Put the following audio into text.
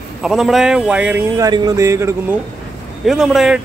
അപ്പോൾ നമ്മുടെ വയറിങ്ങും കാര്യങ്ങളും ദേ കിടക്കുന്നു. ഇത് നമ്മുടെ